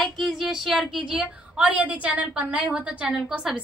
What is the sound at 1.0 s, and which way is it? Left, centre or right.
A woman's voice, centre.